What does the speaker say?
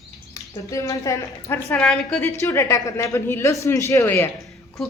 तर तुम्ही म्हणताय ना, फरसाणा आम्ही कधीच चिवडा टाकत नाही, पण ही लसूण शेवया खूप.